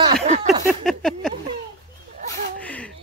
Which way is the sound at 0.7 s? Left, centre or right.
Centre.